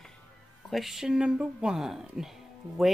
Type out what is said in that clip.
Question number 1.